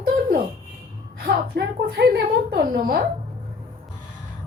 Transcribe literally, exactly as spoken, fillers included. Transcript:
নেমন্তন্ন? আপনার কোথায় নেমন্তন্ন মা?